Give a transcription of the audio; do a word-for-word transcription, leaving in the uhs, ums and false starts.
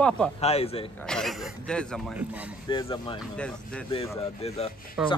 Papa. Hi, Zay. Hi, Zay. Deza, my mama. Deza, my mama. Dez, Deza, Deza.